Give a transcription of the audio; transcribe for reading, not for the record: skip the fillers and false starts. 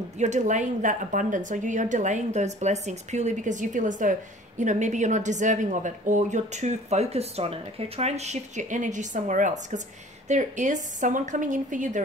You're delaying that abundance, or you're delaying those blessings purely because you feel as though, you know, maybe you're not deserving of it, or you're too focused on it, okay? Try and shift your energy somewhere else, because there is someone coming in for you. There